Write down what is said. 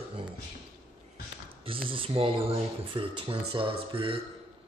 Room. This is a smaller room, can fit a twin size bed.